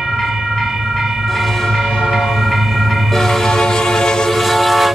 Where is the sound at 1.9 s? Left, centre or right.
Centre.